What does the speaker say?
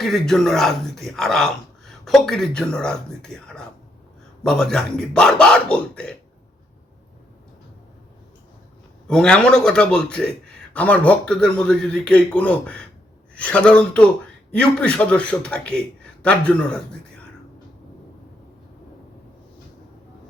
ফকিরের জন্য রাজনীতি হারাম, ফকিরের জন্য রাজনীতি হারাম। বাবা জাহাঙ্গীর বারবার বলতেন। এবং এমনও কথা বলছে, আমার ভক্তদের মধ্যে যদি কেউ কোনো সাধারণত ইউপি সদস্য থাকে তার জন্য রাজনীতি হারাম।